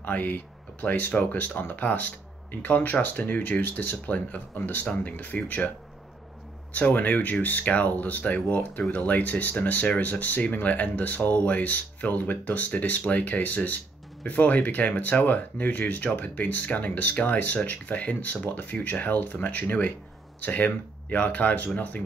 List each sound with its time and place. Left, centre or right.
0.0 s speech: left
6.7 s speech: left